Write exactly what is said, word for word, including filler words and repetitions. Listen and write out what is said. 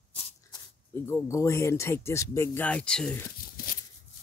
We go go ahead and take this big guy too.